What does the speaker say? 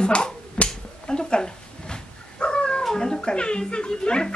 Andu kala. Andu kala. Andu.